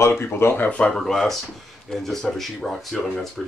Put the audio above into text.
A lot of people don't have fiberglass and just have a sheetrock ceiling. That's pretty